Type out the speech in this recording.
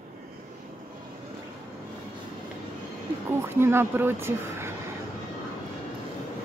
И кухня напротив.